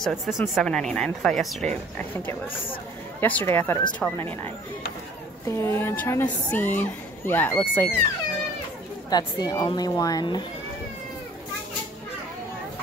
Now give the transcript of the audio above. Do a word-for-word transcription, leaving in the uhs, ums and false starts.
So it's this one's seven ninety-nine. I thought yesterday, I think it was, yesterday I thought it was twelve ninety-nine. They, I'm trying to see, yeah, it looks like that's the only one.